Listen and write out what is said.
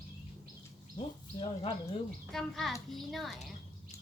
หึเดี๋ยวท่านลืม กำผาพีหน่อยอะ